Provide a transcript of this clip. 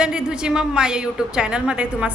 रिधूची mamma या YouTube चॅनलमध्ये तुम्हा.